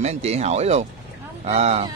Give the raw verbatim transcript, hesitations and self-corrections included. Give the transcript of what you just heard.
Mấy anh chị hỏi luôn. À.